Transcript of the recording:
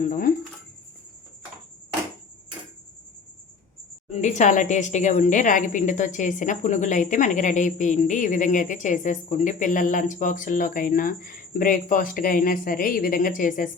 ఉండి చాలా టేస్టీగా ఉండే రాగి పిండితో చేసిన పునుగులు అయితే మనకి రెడీ అయిపోయింది. ఈ విధంగా అయితే చేసేసుకోండి. పిల్లల లంచ్ బాక్సుల్లోకైనా బ్రేక్ఫాస్ట్గా అయినా సరే ఈ విధంగా.